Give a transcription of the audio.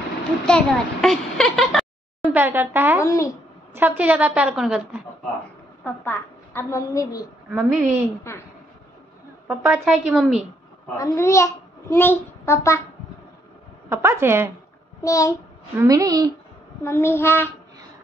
कौन प्यार करता है? मम्मी। सबसे ज्यादा प्यार कौन करता है? पापा। अब मम्मी भी। मम्मी भी? हाँ। पापा अच्छा है कि मम्मी? मम्मी भी है। नहीं, पापा। पापा अच्छे हैं? नहीं। मम्मी नहीं? मम्मी है।